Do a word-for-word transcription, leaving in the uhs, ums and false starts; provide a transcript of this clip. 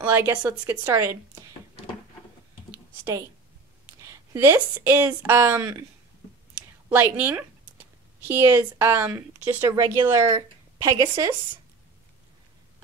Well, I guess let's get started. Stay. This is, um, Lightning. He is, um, just a regular Pegasus.